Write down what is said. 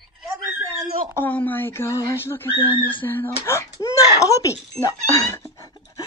The other sandal. Oh my gosh, look at the other sandal. No, Hobie, no.